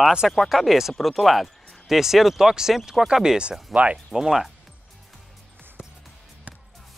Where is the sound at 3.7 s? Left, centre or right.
Right.